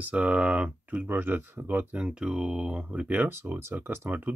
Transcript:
It's a toothbrush that got into repair, so it's a customer toothbrush.